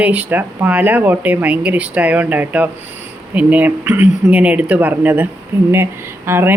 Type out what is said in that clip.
ഇഷ്ടമാണ്. പാലാ കോട്ടയം ഭയങ്കര ഇഷ്ടമായതുകൊണ്ടാണ് കേട്ടോ പിന്നെ ഇങ്ങനെ എടുത്തു പറഞ്ഞത്. പിന്നെ.